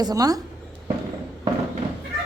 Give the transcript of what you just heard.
মা।